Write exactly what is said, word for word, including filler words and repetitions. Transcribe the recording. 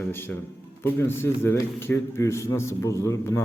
Kardeşlerim, bugün sizlere kilit büyüsü nasıl bozulur bunu